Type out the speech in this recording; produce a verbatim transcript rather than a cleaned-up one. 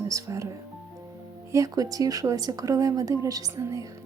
Сферою. Як утішилася королева, дивлячись на них.